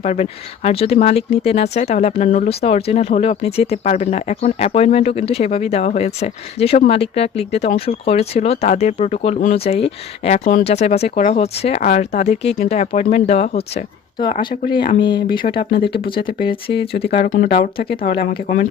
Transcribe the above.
পারবেন। আর যদি মালিক নিতে না চায় তাহলে আপনার নুলস্তা অরিজিনাল হলেও আপনি যেতে পারবেন না। এখন অ্যাপয়েন্টমেন্টও কিন্তু সেভাবেই দেওয়া হয়েছে। যেসব মালিকরা ক্লিক ডেতে অংশ করেছিল তাদের প্রোটোকল অনুযায়ী এখন যাচাই বাছাই করা হচ্ছে, আর তাদেরকেই কিন্তু অ্যাপয়েন্টমেন্ট দেওয়া হচ্ছে। তো আশা করি আমি বিষয়টা আপনাদেরকে বোঝাতে পেরেছি। যদি কারো কোনো ডাউট থাকে তাহলে আমাকে কমেন্ট।